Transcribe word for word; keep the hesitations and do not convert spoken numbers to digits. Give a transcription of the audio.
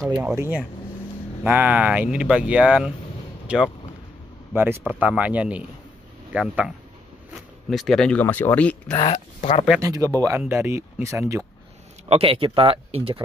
Kalau yang orinya. Nah, ini di bagian jok baris pertamanya nih, ganteng. Ini setirnya juga masih ori. Nah, karpetnya juga bawaan dari Nissan Juke. Oke, kita injek.